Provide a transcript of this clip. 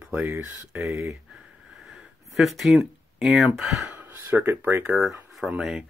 Place a 15 amp circuit breaker from a